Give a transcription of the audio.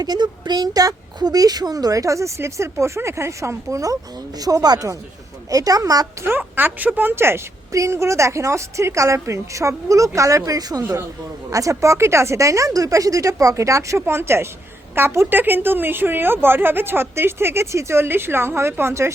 কিন্তু প্রিন্টটা খুবই সুন্দর। এটা হচ্ছে স্লিভসের পোর্শন, এখানে সম্পূর্ণ শো বাটন। এটা মাত্র 850। প্রিন্টগুলো দেখেন, অস্থির কালার প্রিন্ট, সবগুলো কালার প্রিন্ট সুন্দর। আচ্ছা, পকেট আছে তাই না? দুই পাশে দুইটা পকেট, 850। কাপড়টা কিন্তু মিশরীয়, বডি হবে 36 থেকে 46, লং হবে 50।